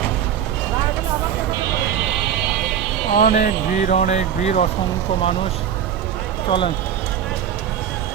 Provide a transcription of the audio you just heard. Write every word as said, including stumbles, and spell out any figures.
অনেক ভিড়, অনেক ভিড়, অসংখ্য মানুষ। চলেন।